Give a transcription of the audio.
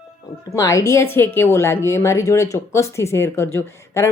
ટૂંકમાં આઈડિયા છે કેવો લાગ્યો એ મારી જોડે ચોક્કસથી શેર કરજો, કારણ.